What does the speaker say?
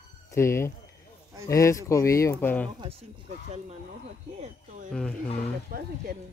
Sí. Es escobillo para... Manojo, 5 quetzal manojo aquí, esto es lo que pasa que.